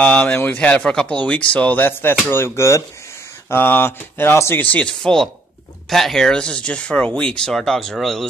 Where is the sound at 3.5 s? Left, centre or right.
Left.